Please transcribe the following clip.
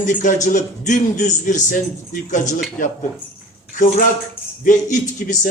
Sendikacılık, dümdüz bir sendikacılık yaptık. Kıvrak ve it gibi.